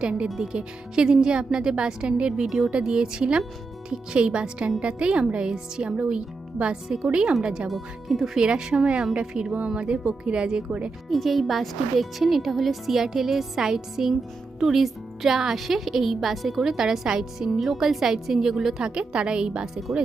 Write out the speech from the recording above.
স্ট্যান্ডের দিকে। সেদিন যে আপনাদের বাস স্ট্যান্ডের ভিডিওটা দিয়েছিলাম, ঠিক সেই বাস স্ট্যান্ডটাতেই আমরা এসেছি। আমরা ওই বাসে করেই আমরা যাব, কিন্তু ফেরার সময় আমরা ফিরবো আমাদের পক্ষীরাজে করে। এই যে এই বাসটি দেখছেন, এটা হলো সিয়াটেলের সাইট সিইং ট্যুরিস্টরা আসে এই বাসে করে, তারা site seeing, local site seeing যেগুলো থাকে তারা এই বাসে করে।